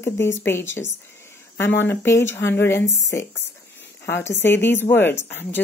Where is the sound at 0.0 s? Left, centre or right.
Centre.